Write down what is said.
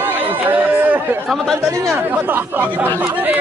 Sama tali-talinya.